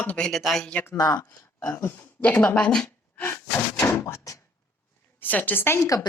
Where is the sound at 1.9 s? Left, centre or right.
Left.